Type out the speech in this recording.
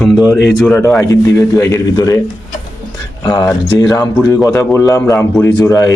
সুন্দর। এই জোড়াটাও আগের দিবে দু একের ভিতরে। আর যে রামপুরীর কথা বললাম, রামপুরি জোড়া।